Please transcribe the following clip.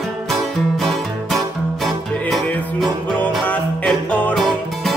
Que deslumbró más el oro.